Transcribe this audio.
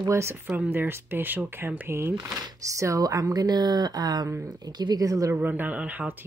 Was from their special campaign. So I'm gonna give you guys a little rundown on how to